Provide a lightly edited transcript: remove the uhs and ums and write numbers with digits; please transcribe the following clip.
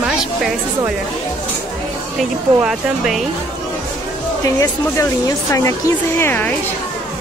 Mais peças, olha. Tem de poá também. Tem esse modelinho, saindo a R$ 15.